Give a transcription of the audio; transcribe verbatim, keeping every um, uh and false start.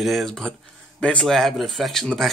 It is, but basically I have an infection in the back.